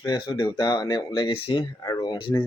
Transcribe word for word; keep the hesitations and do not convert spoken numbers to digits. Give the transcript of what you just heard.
লৈ আছোঁ। দেউতা এনে ওলাই গৈছে আৰু।